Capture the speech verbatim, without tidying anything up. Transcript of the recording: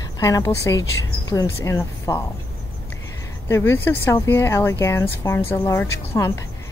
Pineapple sage blooms in the fall. The roots of Salvia elegans forms a large clump.